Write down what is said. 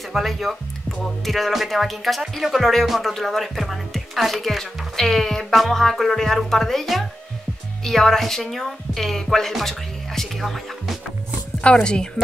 ¿Vale? Yo pues tiro de lo que tengo aquí en casa y lo coloreo con rotuladores permanentes. Así que eso, vamos a colorear un par de ellas y ahora os enseño cuál es el paso que sigue. Así que vamos allá. Ahora sí,